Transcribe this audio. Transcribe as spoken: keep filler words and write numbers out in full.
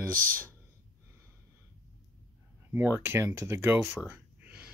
Is more akin to the gopher.